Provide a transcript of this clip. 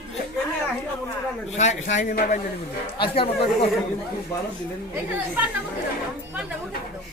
শাহিনী মা বাইন্দা। আজকে আর মতো। ভালো দিলেন।